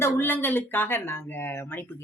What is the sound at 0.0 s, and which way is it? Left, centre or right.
A woman's voice, left.